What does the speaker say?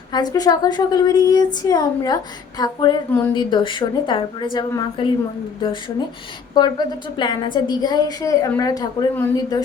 আজকে সকাল সকাল বেরিয়ে গিয়েছি আমরা ঠাকুরের মন্দির দর্শনে, তারপরে যাব মা কালীর মন্দির দর্শনে। পরপর দুটো প্ল্যান আছে। দীঘায় এসে আমরা ঠাকুরের মন্দির দর্শন।